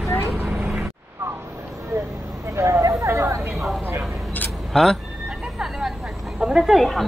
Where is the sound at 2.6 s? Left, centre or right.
Right.